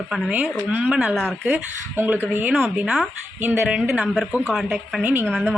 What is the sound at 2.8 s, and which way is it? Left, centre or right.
Speech, centre.